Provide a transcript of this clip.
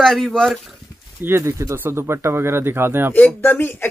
Heavy work. ये देखिए दोस्तों दुपट्टा वगैरह दिखा दें आपको, एकदम ही।